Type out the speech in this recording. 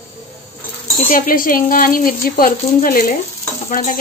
इथे आपले शेंगा आणि मिरची परतून झालेले आहे. आपण आता.